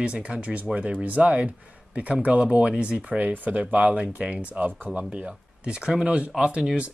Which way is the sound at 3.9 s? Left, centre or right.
Right.